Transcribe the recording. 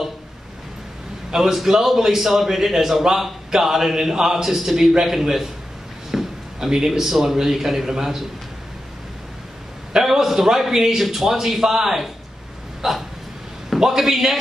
And was globally celebrated as a rock god and an artist to be reckoned with. I mean, it was so unreal you can't even imagine. There he was at the ripe green age of 25. What could be next?